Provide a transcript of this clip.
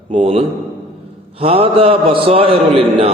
3. ഹാദാ ബസായിറു.